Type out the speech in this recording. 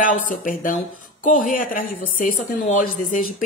O seu perdão, correr atrás de você, só tendo óleo de desejo.